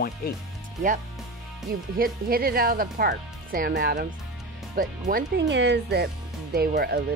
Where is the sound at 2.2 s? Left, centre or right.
Right.